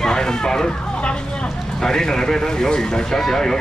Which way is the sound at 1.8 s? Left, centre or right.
Centre.